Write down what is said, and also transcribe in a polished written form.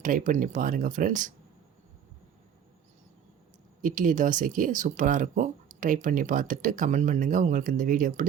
Try பண்ணி பாருங்கள் friends. Idli தோசைக்கு சூப்பராக இருக்கும். ட்ரை பண்ணி பார்த்துட்டு கமெண்ட் பண்ணுங்கள். உங்களுக்கு இந்த வீடியோ பிடி.